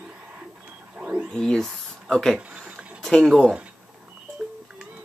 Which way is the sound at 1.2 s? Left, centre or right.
Centre.